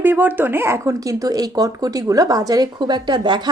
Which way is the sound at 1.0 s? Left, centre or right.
Right.